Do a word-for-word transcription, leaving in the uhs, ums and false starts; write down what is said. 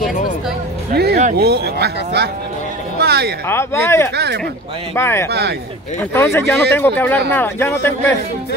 Eso estoy. Sí. Oh, va, va. Vaya. Ah, vaya. Cara, vaya. Vaya. Entonces ya no tengo que hablar nada. Ya no tengo que.